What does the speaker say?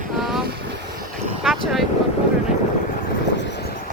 কাছে এগুলো পড়ে নাই।